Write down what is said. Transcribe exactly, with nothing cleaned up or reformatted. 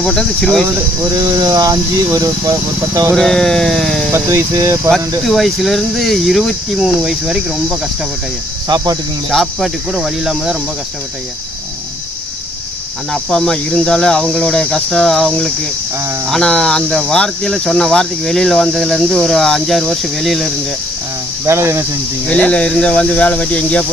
கஷ்டப்பட்டது சிறு வயசு. ஒரு ஒரு அஞ்சு ஒரு ப- ஒரு பத்தாவது ஒரு பத்து வயசு பன்னெண்டு பத்து வயசுலேருந்து இருபத்தி மூணு வயசு வரைக்கும் ரொம்ப கஷ்டப்பட்டேன். சாப்பாட்டுக்குங்களே? சாப்பாட்டுக்கு கூட வழி இல்லாமல் தான் ரொம்ப கஷ்டப்பட்டேன். ஆனால் அப்பா அம்மா இருந்தாலும் அவங்களோட கஷ்டம் அவங்களுக்கு. ஆனால் அந்த வார்த்தையில் சொன்ன வார்த்தைக்கு வெளியில் வந்ததுலேருந்து ஒரு அஞ்சாறு வருஷம் வெளியில் இருந்து வேலை என்ன செஞ்சீங்க? வெளியில் இருந்து வந்து வேலை வெட்டி எங்கேயோ.